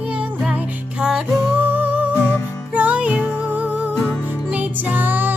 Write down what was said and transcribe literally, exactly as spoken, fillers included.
อย่างไรข้ารู้ เพราะอยู่ ในใจ